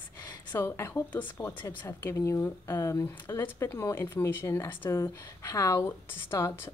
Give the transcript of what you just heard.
So I hope those 4 tips have given you a little bit more information as to how to start.